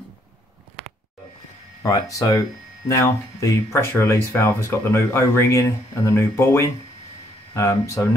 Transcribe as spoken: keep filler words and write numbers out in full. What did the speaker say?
Right, so now the pressure release valve has got the new O-ring in and the new ball in. Um, so